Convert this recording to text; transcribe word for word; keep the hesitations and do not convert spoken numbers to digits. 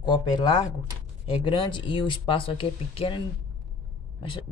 O copo é largo, é grande e o espaço aqui é pequeno. Mas